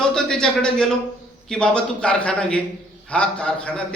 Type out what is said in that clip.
नव्हतं त्याच्याकडे गेलो की बाबा तू कारखाना घे. हा कारखाना.